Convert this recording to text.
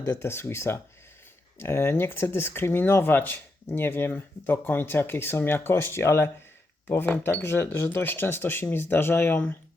DT Swissa. Nie chcę dyskryminować, nie wiem do końca, jakiej są jakości, ale powiem tak, że dość często się mi zdarzają.